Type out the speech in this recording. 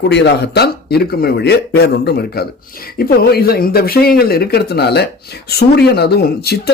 கூடியதாகத்தான் இருக்குமே வழியே வேறொன்றும் இருக்காது. இப்போ இந்த விஷயங்கள் இருக்கிறதுனால சூரியன் அதுவும் சித்திரை